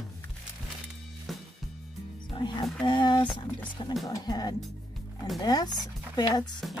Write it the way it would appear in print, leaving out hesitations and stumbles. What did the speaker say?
So I have this. I'm just going to go ahead, and this fits